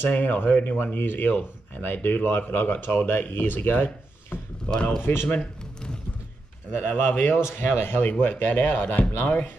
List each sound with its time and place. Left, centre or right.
0.1 s speech: left
4.6 s speech: left
5.3 s a sound: centre
6.8 s speech: left
7.4 s speech: left